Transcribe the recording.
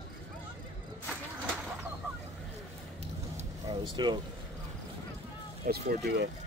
All right, let's do it. S4 Duo.